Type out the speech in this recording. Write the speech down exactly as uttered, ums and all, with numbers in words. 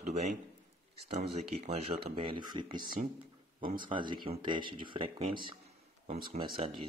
Tudo bem? Estamos aqui com a J B L Flip cinco. Vamos fazer aqui um teste de frequência. Vamos começar de